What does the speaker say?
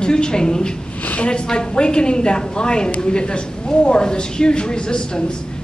To change, and it's like wakening that lion, and you get this roar, this huge resistance.